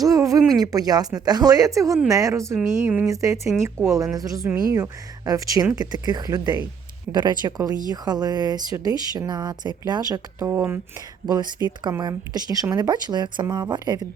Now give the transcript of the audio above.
Можливо, ви мені поясните, але я цього не розумію. Мені здається, ніколи не зрозумію вчинки таких людей. До речі, коли їхали сюди ще на цей пляжик, то були свідками, точніше, ми не бачили, як сама аварія.